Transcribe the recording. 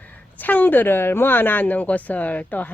창들을 모아놨는 곳을 또.